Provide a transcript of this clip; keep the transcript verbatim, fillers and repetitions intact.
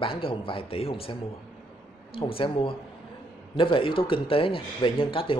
Bán cho Hùng vài tỷ Hùng sẽ mua. Hùng sẽ mua. Nếu về yếu tố kinh tế nha, về nhân cách thì.